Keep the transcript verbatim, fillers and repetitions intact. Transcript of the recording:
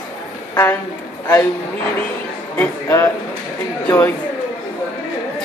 And I really uh, enjoyed.